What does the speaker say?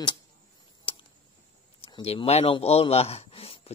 និយាយមែនបងប្អូនបាទ។